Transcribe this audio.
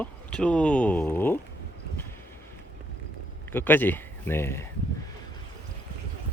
쭉 끝까지. 네.